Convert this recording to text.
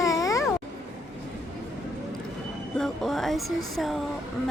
Look, why is it so?